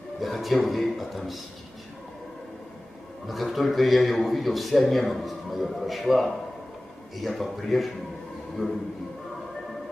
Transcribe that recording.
Я хотел ей отомстить. Но как только я ее увидел, вся ненависть моя прошла, и я по-прежнему ее любил.